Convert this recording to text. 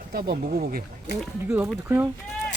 따봐 먹어보게. 어, 이게 나보다 크냐?